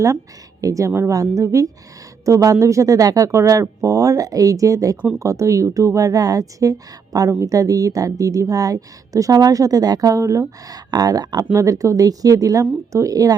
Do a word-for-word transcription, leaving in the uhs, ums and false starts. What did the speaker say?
এই যে আমার বান্ধবী। তো বান্ধবীর সাথে দেখা করার পর এই যে দেখুন কত ইউটিউবাররা আছে, পারমিতা দি, তার দিদি ভাই, তো সবার সাথে দেখা হলো আর আপনাদেরকেও দেখিয়ে দিলাম। তো এর।